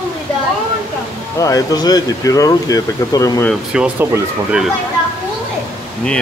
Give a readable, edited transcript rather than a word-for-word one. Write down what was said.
А, это же эти пироруки, это которые мы в Севастополе смотрели. Это акулы? Не.